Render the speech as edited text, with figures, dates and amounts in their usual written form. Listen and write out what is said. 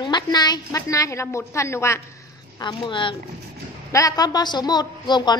Mắt nai thì là một thân đúng không ạ? Đó là combo số 1 gồm có.